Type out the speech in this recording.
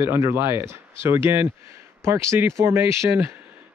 That underlie it. So again, Park City Formation.